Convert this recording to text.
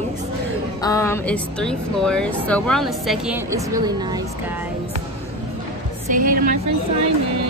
It's 3 floors, so we're on the second. It's really nice, guys. Say hey to my friend Simon.